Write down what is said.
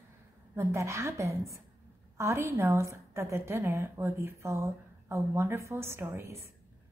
When that happens, Audie knows that the dinner will be full of wonderful stories.